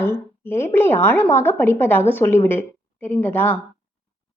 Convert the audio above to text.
லேபிளை ஆழமாக படிப்பதாக சொல்லிவிடு, தெரிந்ததா?